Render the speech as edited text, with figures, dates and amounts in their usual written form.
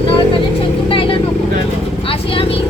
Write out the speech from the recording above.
नळ कनेक्शन तुटायला नको अशी आम्ही.